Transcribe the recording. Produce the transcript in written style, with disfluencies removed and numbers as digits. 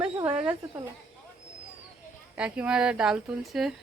হয়ে গেছে তোলা। কাকিমারা ডাল তুলছে।